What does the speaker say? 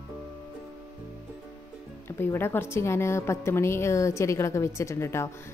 അപ്പോൾ ഇവിടെ കുറച്ച് ഞാൻ 10 മണി ചെടികളൊക്കെ വെച്ചിട്ടുണ്ട് കേട്ടോ.